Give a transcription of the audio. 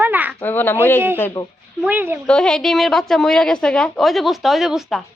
না। হইব না, মরে যেতে। তো সেই ডিমের বাচ্চা মইরা গেছে গা। ওই যে বুস্তা, ওই যে বুস্তা।